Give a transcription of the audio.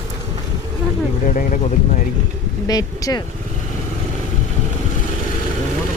ഇവിടെ എവിടെയെങ്കിലും ഒതുക്കുന്നതായിരിക്കും ബെറ്റർ. അങ്ങോട്ട്.